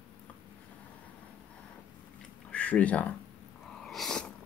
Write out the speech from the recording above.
试一下。